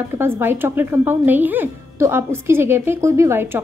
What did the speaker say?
आपके पास white chocolate compound नहीं है तो आप उसकी जगह पे कोई भी वाइट।